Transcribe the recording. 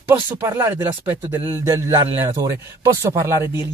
Posso parlare dell'aspetto dell'allenatore, posso parlare degli